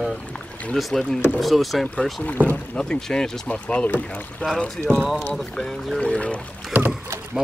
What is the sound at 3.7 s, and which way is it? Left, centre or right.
Speech, left.